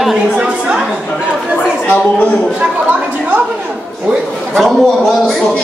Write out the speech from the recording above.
Alô, Já coloca de novo, não? Oi? Vamos agora sortear.